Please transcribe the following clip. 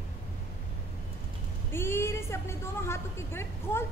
धीरे से अपने दोनों हाथों की ग्रिप खोल।